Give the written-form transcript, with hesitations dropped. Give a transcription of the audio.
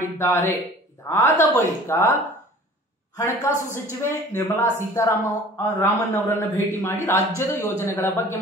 ಮಾಡಿದ್ದಾರೆ. ಇದಾದ ಬಳಿಕ ಹಣಕಾಸು ಸಚಿವೆ ನಿರ್ಮಲಾ ಸೀತಾರಾಮನ್ ಅವರನ್ನು ಭೇಟಿ ಮಾಡಿ ರಾಜ್ಯದ ಯೋಜನೆಗಳ ಬಗ್ಗೆ.